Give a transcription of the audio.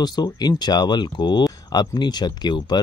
दोस्तों, इन चावल को अपनी छत के ऊपर।